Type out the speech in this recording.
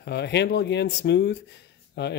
Handle again, smooth.